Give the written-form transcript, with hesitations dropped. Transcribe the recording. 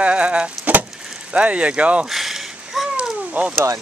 There you go. All done.